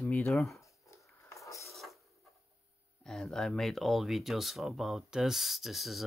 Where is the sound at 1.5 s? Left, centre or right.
Left.